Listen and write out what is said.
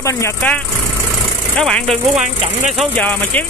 Bên Nhật á, các bạn đừng có quan trọng cái số giờ mà chiếc.